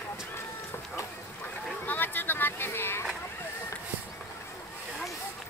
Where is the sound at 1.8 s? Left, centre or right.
Left.